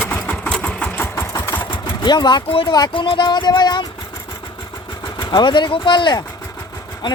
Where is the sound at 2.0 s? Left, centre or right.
Left.